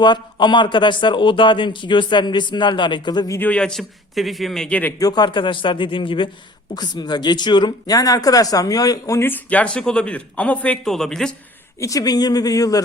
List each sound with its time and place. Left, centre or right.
0.0 s a man's voice: left
3.4 s speech: centre
3.8 s speech: centre
4.7 s speech: left
4.9 s a man's voice: left
6.7 s speech: left
9.2 s speech: left
10.8 s speech: centre
11.8 s speech: left